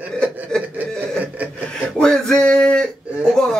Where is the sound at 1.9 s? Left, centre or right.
Centre.